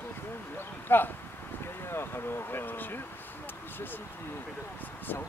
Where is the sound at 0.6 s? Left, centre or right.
Left.